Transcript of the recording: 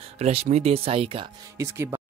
रश्मि देसाई का। इसके बाद।